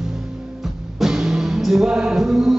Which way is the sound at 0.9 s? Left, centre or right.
Centre.